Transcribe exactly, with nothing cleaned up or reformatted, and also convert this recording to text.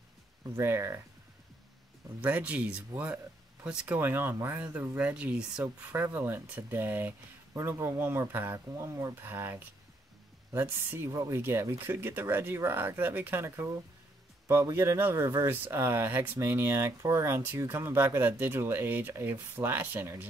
Rare. Reggies, what what's going on? Why are the Reggies so prevalent today? We're gonna open one more pack, one more pack. Let's see what we get. We could get the Regirock, that'd be kinda cool. But we get another reverse uh, Hex Maniac, Porygon two coming back with that Digital Age, a Flash Energy.